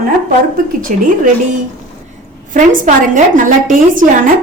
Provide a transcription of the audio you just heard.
பருப்பு khichdi ready. Friends பாருங்க, நல்லா டேஸ்டியான